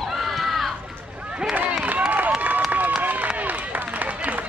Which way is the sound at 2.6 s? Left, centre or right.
Right.